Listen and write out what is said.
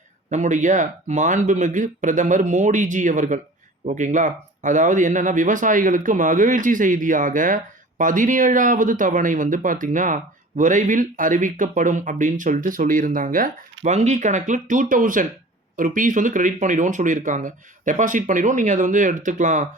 நம்முடைய மாண்புமிகு பிரதமர் மோடிஜி அவர்கள். ஓகேங்களா? அதாவது என்னன்னா, விவசாயிகளுக்கு மகிழ்ச்சி செய்தியாக 17வது தவணை வந்து பார்த்தீங்கன்னா விரைவில் அறிவிக்கப்படும் அப்படின்னு சொல்லிட்டு சொல்லியிருந்தாங்க. வங்கி கணக்கில் 2000 ருபீஸ் வந்து கிரெடிட் பண்ணிடுவோம்னு சொல்லியிருக்காங்க. டெபாசிட் பண்ணிடுவோம், நீங்கள் அதை வந்து எடுத்துக்கலாம்.